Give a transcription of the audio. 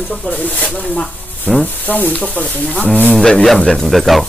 唔使，而家唔使，唔使夠。